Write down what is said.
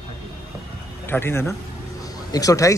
13 है ना? 128।